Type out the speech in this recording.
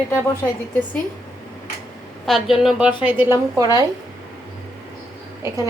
এটা বসাই দিতেছি, তার জন্য বসাই দিলাম কড়াই। এখানে।